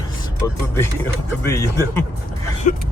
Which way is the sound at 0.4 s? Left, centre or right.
Centre.